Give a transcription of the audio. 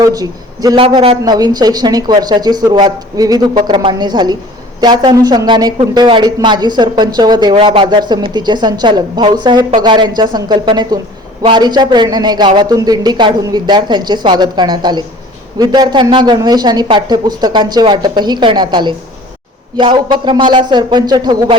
रोजी जिल्हाभरात नवीन शैक्षणिक वर्षाची सुरुवात विविध उपक्रमांनी झाली. त्याच अनुषंगाने खुंटेवाडीत माजी सरपंच व देवळा बाजार समितीचे संचालक भाऊसाहेब पगार यांच्या संकल्पनेतून वारीच्या प्रेरणेने गावातून दिंडी काढून विद्यार्थ्यांचे स्वागत करण्यात आले. विद्यार्थ्यांना गणवेश आणि पाठ्यपुस्तकांचे वाटपही करण्यात आले. या उपक्रमाला सरपंच ठगुबाई.